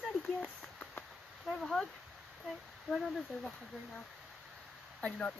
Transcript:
That a yes? Can I have a hug? Do I not deserve a hug right now? I do not.